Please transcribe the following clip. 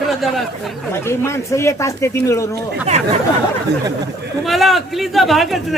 झाला असतं. म्हणजे माणसं येत असते ती मिळून हो. तुम्हाला अकलीचा भागच नाही.